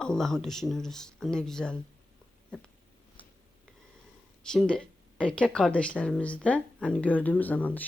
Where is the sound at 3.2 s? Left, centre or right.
Left.